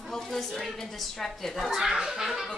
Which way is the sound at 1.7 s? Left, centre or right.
Centre.